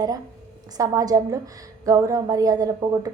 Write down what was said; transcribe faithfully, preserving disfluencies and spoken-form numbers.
సమాజంలో గౌరవ మర్యాదలు పోగొట్టు.